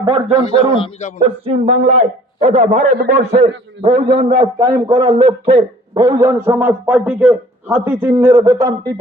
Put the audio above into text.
বর্জন করুন। পশ্চিম বাংলায় তথা ভারতবর্ষে বহুজন রাজ কায়েম করার লক্ষ্যে বহুজন সমাজ পার্টিকে হাতি চিহ্নের বোতাম।